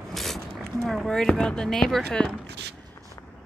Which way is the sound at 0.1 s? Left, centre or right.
Centre.